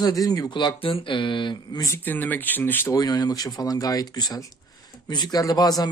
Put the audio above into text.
Dediğim gibi kulaklığın müzik dinlemek için, işte oyun oynamak için falan gayet güzel. Müziklerde bazen